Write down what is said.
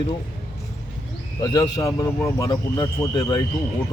ప్రజాస్వామ్యంలో మనకున్నటువంటి right vote.